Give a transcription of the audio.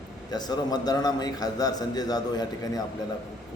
त्या सर्व मतदारांना मी खासदार संजय जाधव या ठिकाणी आपल्याला खूप.